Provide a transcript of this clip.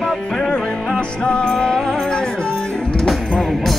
My very last night.